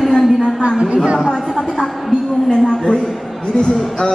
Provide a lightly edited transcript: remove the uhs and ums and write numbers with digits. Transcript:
Dengan binatang, ingin koleksi tapi tak bingung dan takut. Jadi gini sih.